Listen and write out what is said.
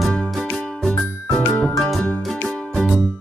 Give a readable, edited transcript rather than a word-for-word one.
(no speech)